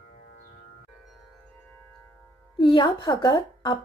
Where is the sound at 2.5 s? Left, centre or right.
Centre.